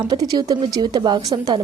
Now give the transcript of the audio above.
దాంపత్య జీవితంలో జీవిత భాగస్వామితో.